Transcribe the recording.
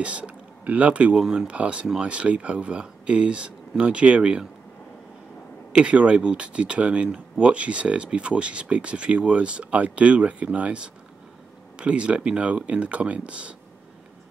This lovely woman passing my sleepover is Nigerian. If you're able to determine what she says before she speaks a few words I do recognise, please let me know in the comments.